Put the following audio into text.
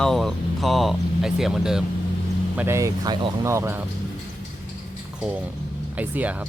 าท่อไอเสียเหมือนเดิม ไม่ได้คายออกข้างนอกนะครับ โครงไอเสียครับ